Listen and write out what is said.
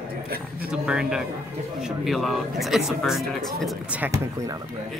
It's a burn deck. Shouldn't be allowed. It's a burn deck. It's technically not a burn.